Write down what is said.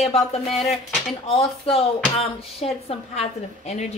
About the matter, and also shed some positive energy.